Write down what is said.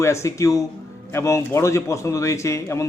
SCQ এবং বড় যে প্রশ্নগুলো রয়েছে, এমন।